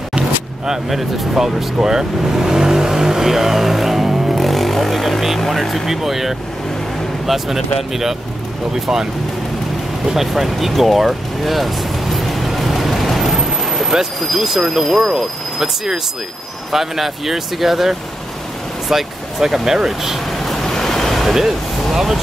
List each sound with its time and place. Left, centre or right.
0.8 s speech: centre
4.4 s vehicle: centre
5.5 s speech: centre
10.0 s speech: centre
10.8 s music: centre
13.9 s speech: centre
16.7 s speech: centre
20.2 s vehicle: centre
20.9 s waves: centre